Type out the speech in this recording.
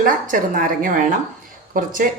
ചെറുനാരങ്ങ വേണം. കുറച്ച്.